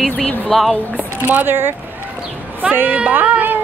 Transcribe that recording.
Vlogs. Mother, say bye.